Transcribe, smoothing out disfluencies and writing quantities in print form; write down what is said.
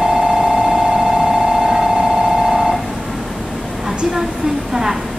8番線から。